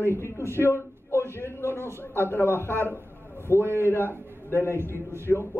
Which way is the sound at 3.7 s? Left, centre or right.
Right.